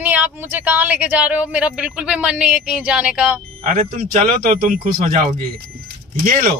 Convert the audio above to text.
नहीं, आप मुझे कहाँ लेके जा रहे हो? मेरा बिल्कुल भी मन नहीं है कहीं जाने का। अरे तुम चलो तो तुम खुश हो जाओगी। ये लो।